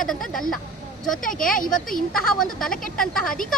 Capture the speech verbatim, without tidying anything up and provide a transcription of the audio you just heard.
ಆದಂಥದ್ದಲ್ಲ. ಜೊತೆಗೆ ಇವತ್ತು ಇಂತಹ ಒಂದು ತಲೆಕೆಟ್ಟಂತಹ ಅಧಿಕಾರ.